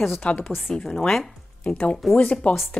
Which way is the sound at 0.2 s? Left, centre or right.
Left.